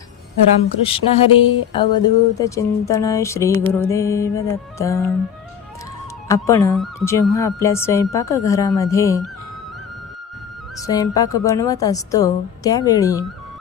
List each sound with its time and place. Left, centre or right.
0.8 s speech: centre
6.2 s speech: centre
10.8 s speech: centre